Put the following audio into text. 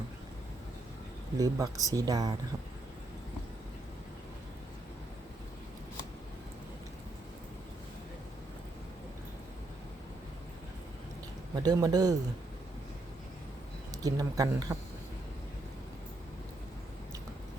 หรือบักสีดานะครับ มาเด้อมาเด้อ กินนำกันครับ